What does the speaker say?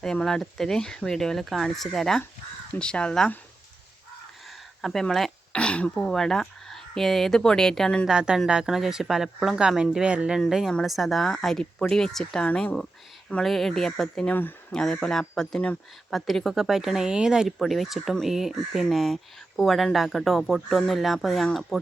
അത് നമ്മൾ അടുത്തൊരു വീഡിയോയിൽ കാണിച്ചു തരാം ഇൻഷാ അല്ലാ. അപ്പോൾ നമ്മളെ പൂവട ഏത് പൊടിയായിട്ടാണ് ഉണ്ടാക്കണമെന്ന് ചോദിച്ചാൽ പലപ്പോഴും കമൻറ്റ് വരലുണ്ട്. നമ്മൾ സദാ അരിപ്പൊടി വെച്ചിട്ടാണ് നമ്മൾ ഇടിയപ്പത്തിനും അതേപോലെ അപ്പത്തിനും പത്തിരിക്കൊക്കെ പറ്റണ ഏത് അരിപ്പൊടി വെച്ചിട്ടും ഈ പിന്നെ പൂവട ഉണ്ടാക്കട്ടോ. പൊട്ടൊന്നുമില്ല. അപ്പോൾ ഞങ്ങൾ.